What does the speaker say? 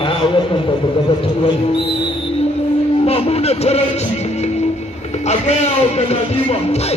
A wannan babu gaba Turai. Mamuda Taranci a gaya wa Galadima.